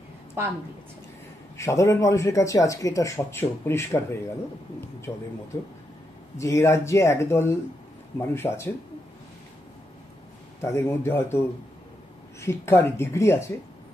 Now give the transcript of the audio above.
পা মিলিয়েছেন। সাধারণ মানুষের কাছে আজকে এটা স্বচ্ছ পরিষ্কার হয়ে গেল জলের মতো, যে এই রাজ্যে একদল মানুষ আছেন, তাদের মধ্যে হয়তো শিক্ষার ডিগ্রি আছে।